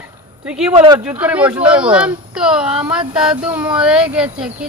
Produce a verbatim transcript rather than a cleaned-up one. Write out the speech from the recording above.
তুই কি বলো, জুত করে বল, সুন্দর করে বল। বললাম তো আমার দাদু মরে গেছে। কি।